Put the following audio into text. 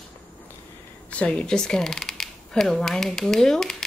So you're just going to put a line of glue.